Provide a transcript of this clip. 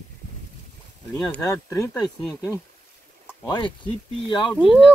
Linha 0,35, hein? Olha que piau de